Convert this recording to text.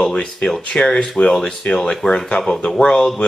Always feel cherished. We always feel like we're on top of the world. We